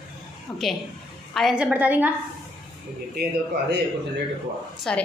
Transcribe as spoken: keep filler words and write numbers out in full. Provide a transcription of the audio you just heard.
Okay, అది ఎంతసేపు పడుతుంది ఇంకా? గట్టిగా దొరకు, అదే కొంచెం రేట్ ఎక్కువ. సరే.